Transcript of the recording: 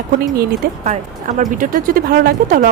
এখনই নিয়ে নিতে পারেন। আমার ভিডিওটা যদি ভালো লাগে তাহলে।